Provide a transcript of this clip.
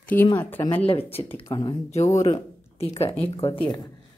ತೀ ಮಾತ್ರ ಮೆಲ್ಲ വെച്ച് ತಿಕ್ಕೋಣ, ಜೋರು ತೀಕ ಇಕ್ಕೋ ತೀರ.